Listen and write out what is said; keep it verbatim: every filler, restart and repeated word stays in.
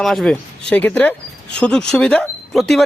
আসবে। সেই ক্ষেত্রে সুযোগ সুবিধা প্রতিবার।